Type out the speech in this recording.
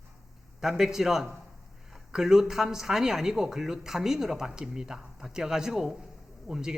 단백질은 글루탐산이 아니고 글루타민으로 바뀝니다. 바뀌어가지고 움직여.